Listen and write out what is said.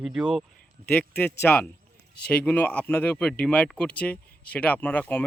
Video দেখতে চান সেইগুলো আপনাদের উপরে ডিমান্ড করছে, সেটা আপনারা কমেন্ট।